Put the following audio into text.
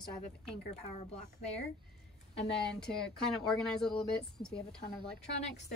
So I have an Anker PowerBlock there. And then to kind of organize a little bit, since we have a ton of electronics,